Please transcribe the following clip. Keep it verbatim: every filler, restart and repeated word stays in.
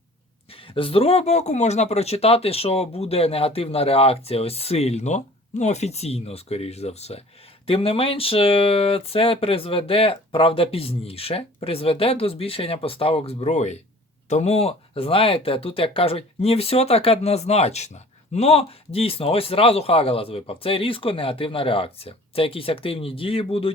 З другого боку, можна прочитати, що буде негативна реакція ось сильно, ну, офіційно, скоріш за все. Тим не менш, е, це призведе, правда, пізніше, призведе до збільшення поставок зброї. Тому, знаєте, тут, як кажуть, не все так однозначно. Но дійсно, ось зразу Хагалаз випав. Це різко негативна реакція. Це якісь активні дії будуть.